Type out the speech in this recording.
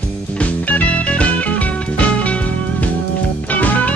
(no speech)